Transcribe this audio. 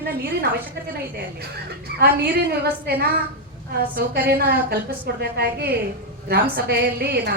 ನೀರಿನ ಅವಶ್ಯಕತೆನೂ ಇದೆ ಅಲ್ಲಿ. ಆ ನೀರಿನ ವ್ಯವಸ್ಥೆನ, ಸೌಕರ್ಯನ ಕಲ್ಪಿಸ್ಕೊಡ್ಬೇಕಾಗಿ ಗ್ರಾಮ ಸಭೆಯಲ್ಲಿ.